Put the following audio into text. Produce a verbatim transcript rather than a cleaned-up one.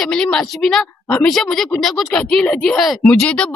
चमेली मासी भी ना हमेशा मुझे कुछ ना कुछ कहती ही रहती है। मुझे तो।